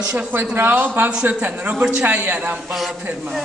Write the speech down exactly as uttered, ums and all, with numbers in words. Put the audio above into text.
შეხვედრაო ბავშვებთან, როგორ ჩაიარა ამ ყველაფერმა?